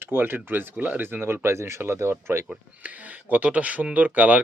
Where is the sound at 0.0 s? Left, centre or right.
Right.